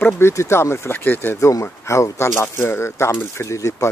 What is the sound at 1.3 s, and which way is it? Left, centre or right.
Speech, left.